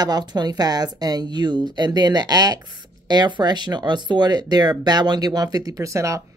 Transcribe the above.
Off 25s and use. And then the Axe air freshener or assorted, they're buy one, get one 50% off.